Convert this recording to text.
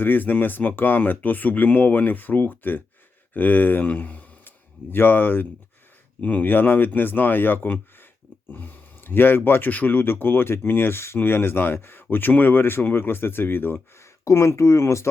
Різними смаками, то сублімовані фрукти. Ну, я навіть не знаю, як вам. Я як бачу, що люди колотять, мені ж, ну, я не знаю. От чому я вирішив викласти це відео. Коментуємо.